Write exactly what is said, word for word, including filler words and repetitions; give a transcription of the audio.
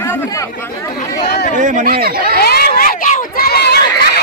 ए म्हणे.